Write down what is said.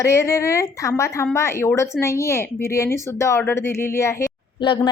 अरे रे रे, थांबा थांबा, एवढंच नाही आहे, बिर्याणीसुद्धा ऑर्डर दिलेली आहे. लग्न.